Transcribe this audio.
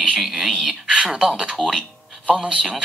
须予以适当的处理，方能形。